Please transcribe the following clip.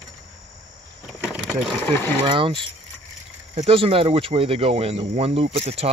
Take the 50 rounds. It doesn't matter which way they go in. The one loop at the top.